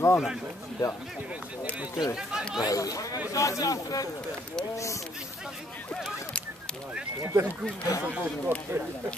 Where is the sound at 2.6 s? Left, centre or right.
Left.